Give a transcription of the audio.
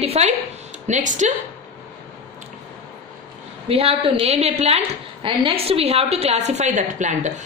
Next, we have to name a plant and next we have to classify that plant.